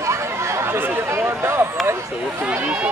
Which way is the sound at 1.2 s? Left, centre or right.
Right.